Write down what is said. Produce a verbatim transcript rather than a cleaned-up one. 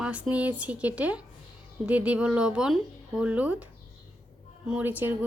মাছ নিয়েছি কেটে, দিয়ে দিব লবণ, হলুদ, মরিচের গুঁড়ো।